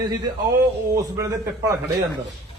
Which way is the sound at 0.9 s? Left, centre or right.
Centre.